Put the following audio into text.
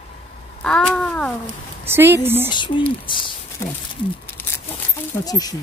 Oh. Sweets. Hey, more sweets. Oh, my tissue.